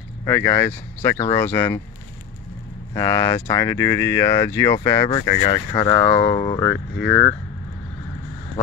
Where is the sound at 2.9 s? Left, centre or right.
Centre.